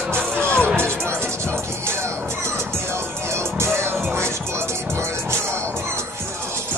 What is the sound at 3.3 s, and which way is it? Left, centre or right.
Music, right.